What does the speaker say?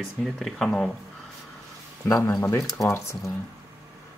Весь мире Триханова. Данная модель кварцевая.